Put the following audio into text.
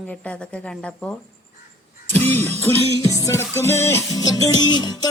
കേട്ടോ അതൊക്കെ കണ്ടപ്പോൾ. खुली सड़क में तगड़ी।